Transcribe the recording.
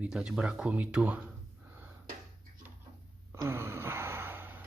Widać, brakło mi tu.